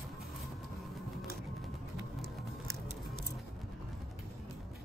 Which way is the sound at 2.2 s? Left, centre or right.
Centre.